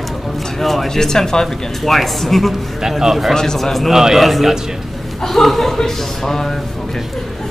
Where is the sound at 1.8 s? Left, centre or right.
Centre.